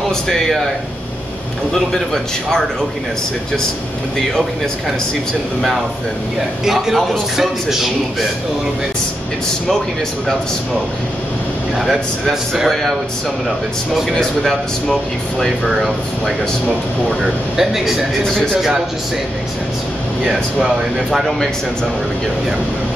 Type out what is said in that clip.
Almost a little bit of a charred oakiness. It just, the oakiness kind of seeps into the mouth and almost coats it a little bit. A little bit. It's smokiness without the smoke. Yeah, that's the way I would sum it up. It's smokiness without the smoky flavor of like a smoked porter. That makes sense. And if it doesn't, we'll just say it makes sense. Yes, well, and if I don't make sense, I don't really give a Yeah.